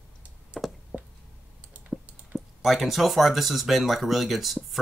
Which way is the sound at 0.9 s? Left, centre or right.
Centre.